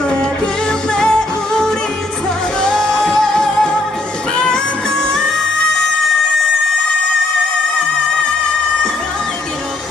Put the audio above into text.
그래 우린 서로.